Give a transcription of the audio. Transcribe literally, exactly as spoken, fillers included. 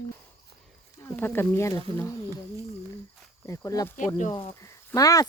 พักกันเมียเหรอพี่น้อง แต่คนละปน มา